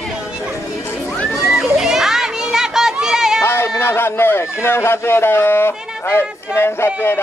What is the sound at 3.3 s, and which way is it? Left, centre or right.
Speech, left.